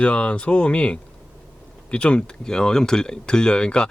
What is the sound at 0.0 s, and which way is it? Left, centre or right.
Speech, left.